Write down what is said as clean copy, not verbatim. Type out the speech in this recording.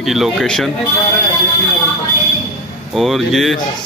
की लोकेशन और ये।